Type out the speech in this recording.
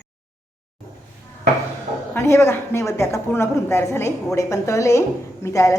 आणि हे बघा, नैवेद्य आता पूर्ण भरून तयार झाले. वडे पण तळले मी तळायला.